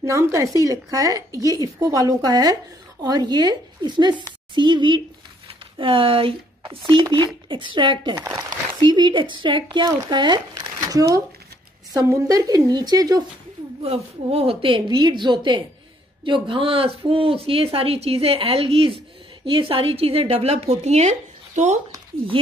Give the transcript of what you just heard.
नाम तो ऐसे ही लिखा है, ये इफ्को वालों का है और ये इसमें सीवीड एक्सट्रैक्ट है। सीवीड एक्सट्रैक्ट क्या होता है, जो समुंदर के नीचे जो वो होते हैं, वीड्स होते हैं, जो घास फूस ये सारी चीज़ें, एल्गीज, ये सारी चीज़ें डेवलप होती हैं, तो ये।